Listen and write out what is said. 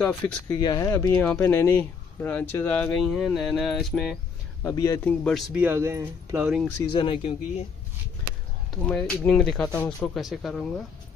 का फिक्स किया है। अभी यहाँ पे नई नई ब्रांचेज आ गई हैं, नया नया इसमें अभी I think buds भी आ गए हैं, फ्लावरिंग सीज़न है क्योंकि ये। तो मैं इवनिंग में दिखाता हूँ उसको कैसे करूँगा।